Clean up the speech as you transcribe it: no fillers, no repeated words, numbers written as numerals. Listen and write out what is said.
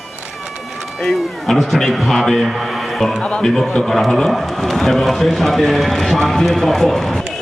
আনুষ্ঠানিকভাবে বিমুক্ত করা হলো এবং সেই সাথে শান্তির কপট।